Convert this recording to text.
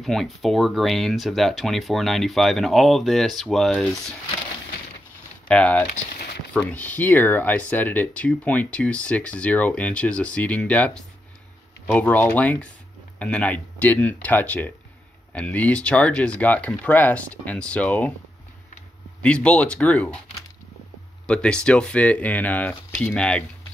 0.4 grains of that 2495, and all of this was at, from here, I set it at 2.260 inches of seating depth, overall length, and then I didn't touch it. And these charges got compressed, and so these bullets grew, but they still fit in a PMag.